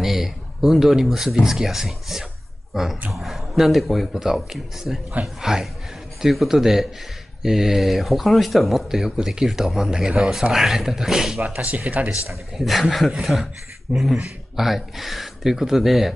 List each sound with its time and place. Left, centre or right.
0.0 s speech: centre
11.4 s speech: right
12.5 s speech: centre